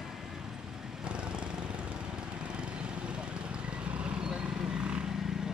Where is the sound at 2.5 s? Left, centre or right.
Right.